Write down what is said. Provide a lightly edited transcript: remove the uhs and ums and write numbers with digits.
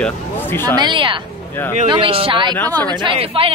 It's too shy. Amelia. Yeah. Don't be shy. Come on, we're trying to find